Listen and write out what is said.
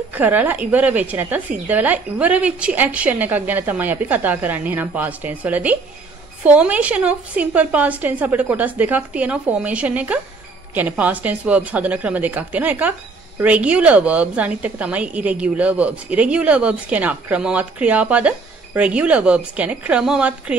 කරලා ඉවර වෙච්ච නැත්නම් සිද්ධ වෙලා ඉවර වෙච්ච ඇක්ෂන් එකක් ගැන තමයි අපි කතා කරන්නේ. එහෙනම් past tense වලදී formation of simple past tense අපිට කොටස් දෙකක් තියෙනවා. Formation එක කියන්නේ past tense verbs හදන ක්‍රම දෙකක් තියෙනවා. එකක් regular verbs, අනිත් එක තමයි irregular verbs. Irregular verbs කියන්නේ අක්‍රමවත් ක්‍රියාපද, regular verbs කියන්නේ ක්‍රමවත්.